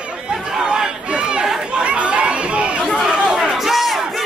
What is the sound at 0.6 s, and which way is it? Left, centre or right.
Chatter, centre.